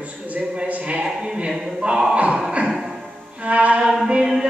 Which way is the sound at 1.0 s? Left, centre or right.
Centre.